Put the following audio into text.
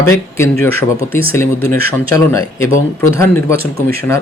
সাবেক কেন্দ্রীয় সভাপতি সেলিম উদ্দিনের সঞ্চালনায় এবং প্রধান নির্বাচন কমিশনার।